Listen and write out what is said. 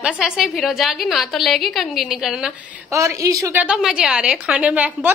बस ऐसे ही फिर हो जाएगी ना तो लेगी, कंघी नहीं करना। और ईशू के तो मजे आ रहे हैं खाने में। बहुत।